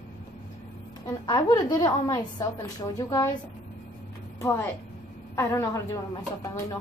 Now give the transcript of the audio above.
And I would have did it on myself and showed you guys, but I don't know how to do it on myself. I only know